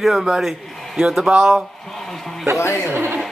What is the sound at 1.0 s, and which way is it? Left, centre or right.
Speech, centre.